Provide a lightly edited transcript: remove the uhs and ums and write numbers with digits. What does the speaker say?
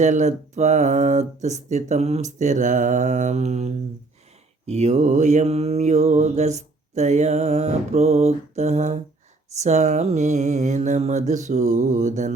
చలత్వాత్ స్థితం స్థిరాం. యోయం యోగస్తయా ప్రోక్తః సామ్యేన Madhusudana.